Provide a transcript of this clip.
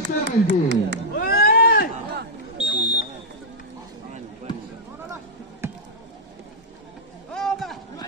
17.